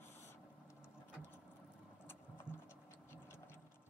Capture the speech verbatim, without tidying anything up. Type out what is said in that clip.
(no speech)